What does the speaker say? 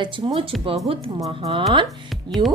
सचमुच बहुत महान यूं।